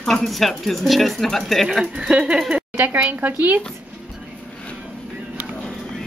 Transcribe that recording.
Concept is just not there. Decorating cookies?